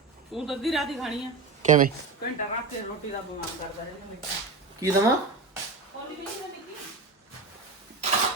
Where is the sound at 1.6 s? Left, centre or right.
Right.